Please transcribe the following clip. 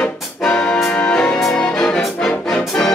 (no speech)